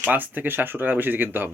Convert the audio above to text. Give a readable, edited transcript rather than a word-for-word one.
500 থেকে 700 টাকা বেশি কিনতে হবে।